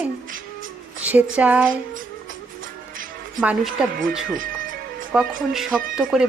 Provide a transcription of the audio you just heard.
সে চায় মানুষটা বুঝুক কখন শক্ত করে।